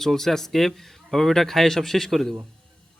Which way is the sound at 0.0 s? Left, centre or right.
Centre.